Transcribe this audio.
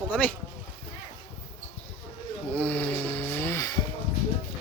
Po kami.